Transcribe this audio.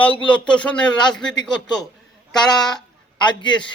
দলগুলো তোষণের রাজনীতি করত, তারা আজকে।